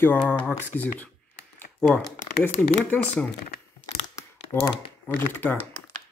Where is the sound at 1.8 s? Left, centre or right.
Centre.